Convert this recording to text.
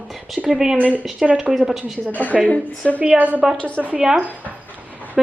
Przykrywujemy ściereczką i zobaczymy się za Okej. Sofia, zobaczy Sofia.